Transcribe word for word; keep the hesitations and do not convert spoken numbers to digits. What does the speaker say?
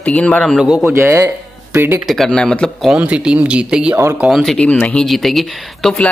तीन बार हम लोगों को जो है प्रिडिक्ट करना है, मतलब कौन सी टीम जीतेगी और कौन सी टीम नहीं जीतेगी। तो फिलहाल।